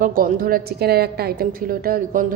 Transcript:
গন্ধরাজ চিকেনের একটা আইটেম ছিল, ওটা। গন্ধ।